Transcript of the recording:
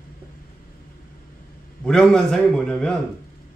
무량관상이 뭐냐면